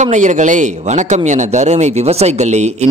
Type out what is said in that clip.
நேயர்களே வணக்கம் என தருமை விவசாயிகளே.